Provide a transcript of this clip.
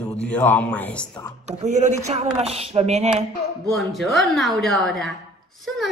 Devo dire alla maestra. Dopo glielo diciamo, ma shh, va bene? Buongiorno Aurora, sono